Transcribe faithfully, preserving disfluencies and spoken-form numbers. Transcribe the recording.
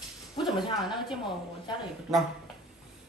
不怎么香啊，那个芥末我加的也不多。那。